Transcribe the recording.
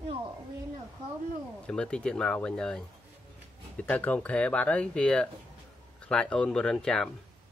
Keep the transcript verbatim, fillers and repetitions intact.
នោះវានៅខំនោះ ចាំមើលតិចទៀតមកវិញហើយវាទៅក្រុមខែបាត់ហើយវាខ្លាចអូនបរិនចាប់។